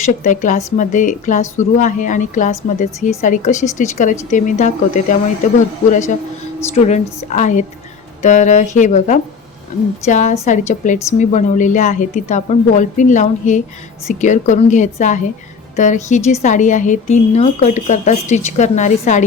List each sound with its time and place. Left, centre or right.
0.0 s a woman's voice: left